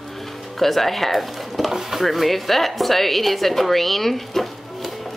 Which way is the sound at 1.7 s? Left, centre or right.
Centre.